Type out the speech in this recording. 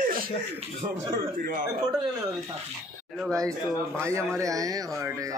Photo ले लो साथ में। हेलो गाइस, तो भाई हमारे आए हैं और।